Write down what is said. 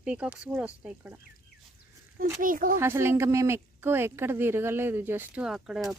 Peacocks కూడా వస్తాయి ఇక్కడ. అసలు ఇంకా మేము ఎక్కువ ఎక్కడ తిరగలేదు, జస్ట్ అక్కడ.